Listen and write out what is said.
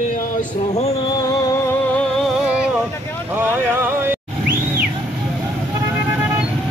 सोहना आया।